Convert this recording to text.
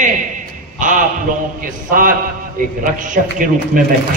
आप लोगों के साथ एक रक्षक के रूप में मैं।